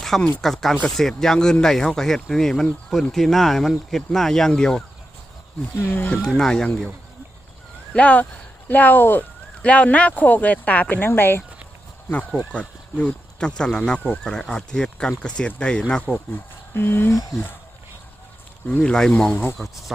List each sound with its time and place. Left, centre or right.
0.1 s speech: centre
5.8 s speech: left
6.1 s speech: centre
7.9 s speech: left
9.6 s speech: left
12.5 s speech: centre
16.7 s speech: left
18.8 s speech: centre